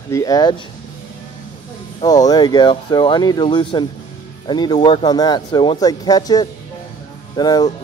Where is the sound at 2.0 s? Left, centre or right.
Centre.